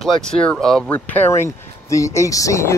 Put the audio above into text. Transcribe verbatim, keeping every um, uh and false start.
Complex here of repairing the A C unit.